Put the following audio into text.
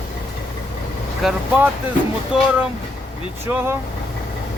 Карпати з мотором від чого?